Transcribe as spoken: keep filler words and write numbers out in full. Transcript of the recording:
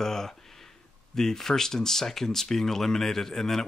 Uh, the first and seconds being eliminated, and then it